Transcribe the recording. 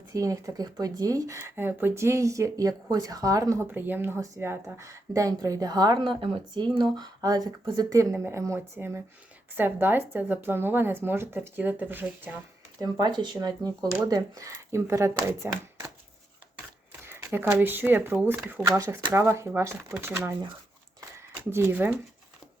Емоційних таких подій, подій якогось гарного, приємного свята. День пройде гарно, емоційно, але так позитивними емоціями. Все вдасться, заплановане зможете втілити в життя. Тим паче, що на дні колоди імператриця, яка віщує про успіх у ваших справах і ваших починаннях. Діви.